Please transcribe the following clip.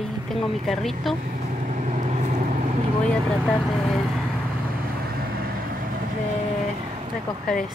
Ahí tengo mi carrito y voy a tratar de recoger.